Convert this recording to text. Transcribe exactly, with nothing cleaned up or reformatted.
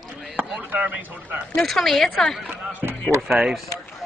Hold it there means hold it there. No, twenty-eight, sorry. Four fives.